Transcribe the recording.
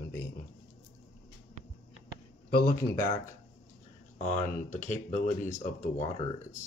Being. But looking back on the capabilities of the water, it's